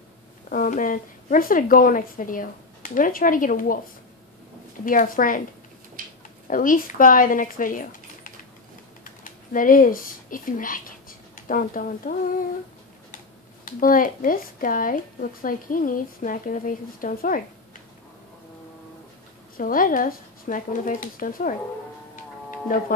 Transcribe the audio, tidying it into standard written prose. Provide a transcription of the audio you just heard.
And we're going to set a goal next video. We're going to try to get a wolf to be our friend. At least by the next video. That is, if you like it. Dun dun dun. But this guy looks like he needs smacked in the face with a stone sword. So let us smack him in the face with a stone sword. No pun.